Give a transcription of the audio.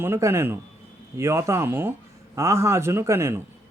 కనెను. యోతాము ఆహాజును కనెను.